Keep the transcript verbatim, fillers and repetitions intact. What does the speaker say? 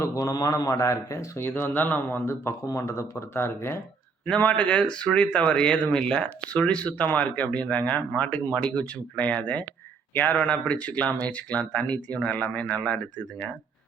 குணமான மாடாக இருக்குது. ஸோ எது வந்தாலும் நம்ம வந்து பக்குவம் பண்ணுறதை பொறுத்தாக இருக்குது. இந்த மாட்டுக்கு சுழி தவறு ஏதும் இல்லை, சுழி சுத்தமாக இருக்குது அப்படின்றாங்க. மாட்டுக்கு மடிக்குச்சம் கிடையாது. யார் வேணால் பிடிச்சிக்கலாம், மேய்ச்சிக்கலாம். தண்ணி தீவனம் எல்லாமே நல்லா எடுத்துக்குதுங்க.